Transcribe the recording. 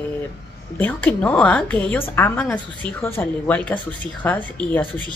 Veo que no, ¿ah? Que ellos aman a sus hijos al igual que a sus hijas y a sus